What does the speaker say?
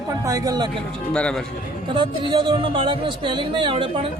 પણ ટાઈગર લખેલું છે. બરાબર છે. કદાચ ત્રીજા ધોરણના બાળકને સ્પેલિંગ નહીં આવડે, પણ.